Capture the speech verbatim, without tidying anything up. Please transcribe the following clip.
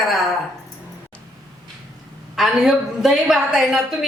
करा. आणि हे दही भात आहे ना तुम्ही.